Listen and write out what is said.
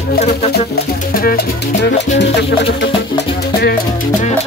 (no speech)